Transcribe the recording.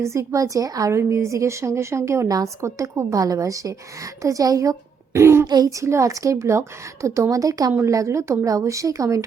Music বাজে, আর ওই মিউজিকের সঙ্গে সঙ্গে ও নাচ করতে খুব ভালোবাসে। তো যাই হোক, এই ছিল আজকের ব্লগ। তো তোমাদের কেমন লাগলো তোমরা অবশ্যই কমেন্ট।